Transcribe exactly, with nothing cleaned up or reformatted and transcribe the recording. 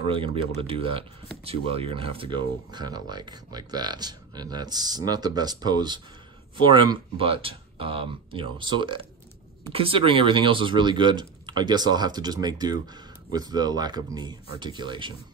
Really gonna be able to do that too well. You're gonna have to go kinda like, like that. And that's not the best pose for him, but, um, you know, so considering everything else is really good, I guess I'll have to just make do with the lack of knee articulation.